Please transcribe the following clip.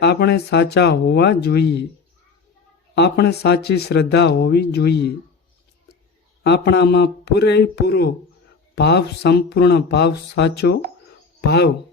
આપણે સાચા હોવા જોઈએ. આપણે સાચી શ્રદ્ધા હોવી જોઈએ. આપણામાં પૂરેપૂરો ભાવ, સંપૂર્ણ ભાવ, સાચો ભાવ.